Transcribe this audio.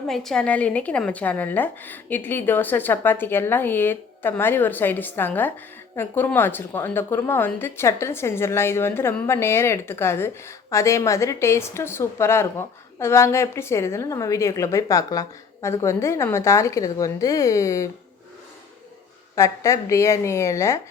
My channel. இன்றைக்கி நம்ம சேனலில் இட்லி, தோசை, சப்பாத்திக்கெல்லாம் ஏற்ற மாதிரி ஒரு சைடிஷ் தாங்க குருமா வச்சுருக்கோம். இந்த குருமா வந்து சட்டுன்னு செஞ்சிடலாம். இது வந்து ரொம்ப நேரம் எடுத்துக்காது. அதே மாதிரி டேஸ்ட்டும் சூப்பராக இருக்கும். அது வாங்க எப்படி செய்கிறதுன்னு நம்ம வீடியோக்குள்ளே போய் பார்க்கலாம். அதுக்கு வந்து நம்ம தாளிக்கிறதுக்கு வந்து பட்டை, பிரியாணி இலை.